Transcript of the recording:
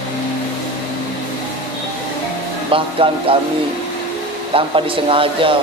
Bahkan kami tanpa disengaja.